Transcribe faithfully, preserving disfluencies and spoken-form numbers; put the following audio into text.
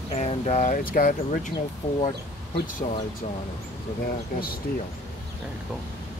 And uh, it's got original Ford hood sides on it, so they're, they're steel. Very cool.